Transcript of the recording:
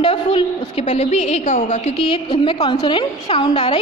Wonderful, उसके पहले भी ए का होगा क्योंकि ये इसमें कॉन्सोनेंट साउंड आ रहा है।